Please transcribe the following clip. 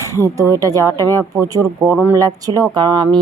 তো এটা যাওয়ার টাইমে প্রচুর গরম লাগছিল, কারণ আমি।